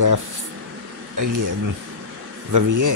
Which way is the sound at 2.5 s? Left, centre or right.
Right.